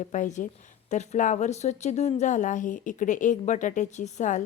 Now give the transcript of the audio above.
पाहिजेत. तर फ्लावर स्वच्छ धुवून झाला आहे. इकडे एक बटाट्याची साल.